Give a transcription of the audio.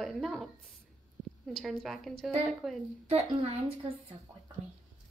It melts and turns back into a liquid. But mine goes so quickly.